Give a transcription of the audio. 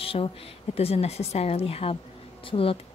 So it doesn't necessarily have to look